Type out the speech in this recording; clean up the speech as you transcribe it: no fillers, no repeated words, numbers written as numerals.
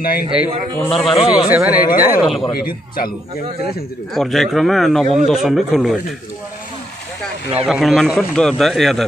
8 ପୁନର୍ବାର 6, 7, 8 ଯାଏଁ। ଏଇଠି ଚାଲୁ। ପର୍ଯ୍ୟାୟକ୍ରମେ ନବମ ଦଶମ ବି ଖୋଲୁ ଏଠି। ଆପଣମାନଙ୍କର ଏହା।